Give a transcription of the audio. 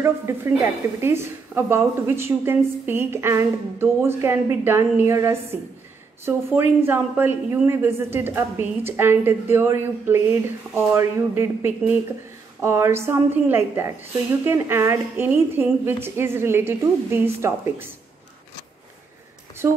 Of different activities about which you can speak, and those can be done near a sea. So for example, you may visited a beach and there you played or you did picnic or something like that. So you can add anything which is related to these topics. So